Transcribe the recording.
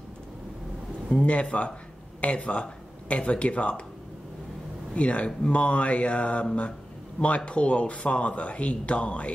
Never, ever, ever give up. You know, my poor old father, he died.